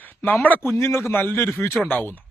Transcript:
നമ്മുടെ കുഞ്ഞുങ്ങൾക്ക് നല്ലൊരു ഫ്യൂച്ചർ ഉണ്ടാവുന്നു.